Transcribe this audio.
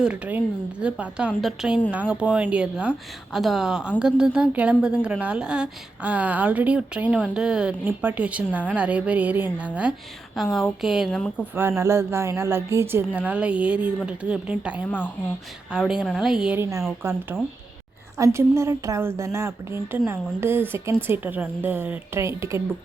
ஒரு ட்ரெயின் இருந்தது. பார்த்தா அந்த ட்ரெயின் நாங்கள் போக வேண்டியது தான். அது அங்கேருந்து தான் கிளம்புதுங்கிறனால ஆல்ரெடி ட்ரெயினை வந்து நிப்பாட்டி வச்சுருந்தாங்க. நிறைய பேர் ஏறி இருந்தாங்க. நாங்கள் ஓகே, நமக்கு நல்லது தான், ஏன்னா லக்கேஜ் இருந்தனால ஏறி இது பண்ணுறதுக்கு எப்படியும் டைம் ஆகும் அப்படிங்கிறனால ஏறி நாங்கள் உட்காந்துட்டோம். 5 மணி நேரம் ட்ராவல் தானே அப்படின்ட்டு நாங்கள் வந்து செகண்ட் சீட்டர் வந்து train ticket book.